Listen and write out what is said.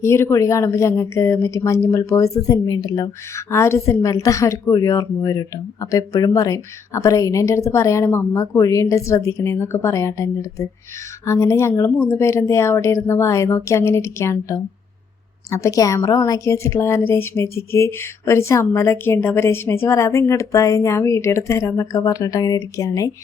ഈ ഒരു കുഴി കാണുമ്പോൾ ഞങ്ങൾക്ക് മറ്റേ മഞ്ഞുമ്മൽ ബോയ്സ് സിനിമയുണ്ടല്ലോ, ആ ഒരു സിനിമയിലത്തെ ആ ഒരു കുഴി ഓർമ്മ വരും കേട്ടോ. അപ്പോൾ എപ്പോഴും പറയും. അപ്പോൾ റെയ്ന എന്റെ അടുത്ത് പറയാണ്, മമ്മ കുഴിയുണ്ട് ശ്രദ്ധിക്കണേന്നൊക്കെ പറയാട്ടോ എന്റെ അടുത്ത്. അങ്ങനെ ഞങ്ങൾ മൂന്ന് പേരും അവിടെ ഇരുന്ന് വായ നോക്കി അങ്ങനെ ഇരിക്കുകയാണ് കേട്ടോ. അപ്പോൾ ക്യാമറ ഓണാക്കി വെച്ചിട്ടുള്ള കാരണം രശ്മേച്ചിക്ക് ഒരു ചമ്മലൊക്കെ ഉണ്ട്. അപ്പോൾ രശ്മേച്ചി പറയാതെ ഇങ്ങെടുത്തായി ഞാൻ വീഡിയോ എടുത്ത് തരാമെന്നൊക്കെ പറഞ്ഞിട്ട് അങ്ങനെ ഇരിക്കുകയാണ്.